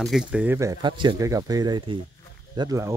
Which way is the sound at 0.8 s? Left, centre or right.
Right.